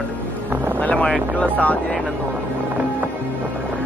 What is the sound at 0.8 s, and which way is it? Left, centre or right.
Speech, centre.